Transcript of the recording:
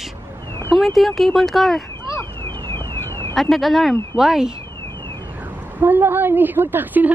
Huminto yung cable car. At nag-alarm. Why? Wala, honey. Mag-taxi na.